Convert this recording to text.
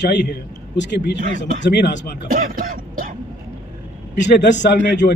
है, उसके बीच में ज़मीन आसमान का फर्क है। पिछले 10 साल में जो।